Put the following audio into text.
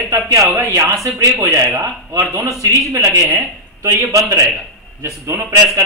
तब क्या होगा, यहाँ से ब्रेक हो जाएगा और दोनों सीरीज में लगे हैं तो ये बंद रहेगा। जैसे दोनों प्रेस कर।